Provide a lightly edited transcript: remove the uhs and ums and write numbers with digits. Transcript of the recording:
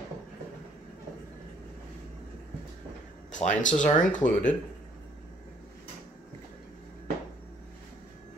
Appliances are included.